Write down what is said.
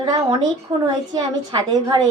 অনেকক্ষণ হয়েছে আমি ছাদের ঘরে।